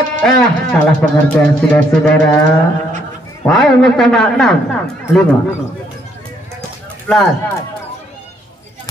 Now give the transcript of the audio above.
Salah pengertian saudara-saudara. Poin pertama 6-5. 11.